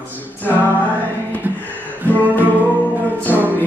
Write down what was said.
สุดท้าย เพราะรู้ว่าต้อง